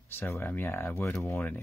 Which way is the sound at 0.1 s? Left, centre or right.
Left.